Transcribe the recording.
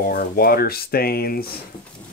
Or water stains.